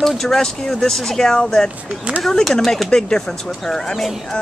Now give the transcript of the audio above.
Mood to Rescue, this is a gal that you're really going to make a big difference with her. I mean,